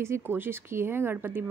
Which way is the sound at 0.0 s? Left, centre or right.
Right.